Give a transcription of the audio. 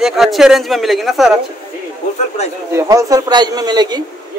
एक अच्छे रेंज में मिलेगी ना सर? अच्छे होलसेल प्राइस जी, होलसेल प्राइस में मिलेगी।